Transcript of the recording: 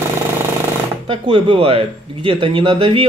Такое бывает. Где-то не надавил.